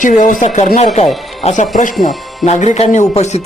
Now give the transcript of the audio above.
व्यवस्था करणार काय, असा प्रश्न नागरिकांनी उपस्थित.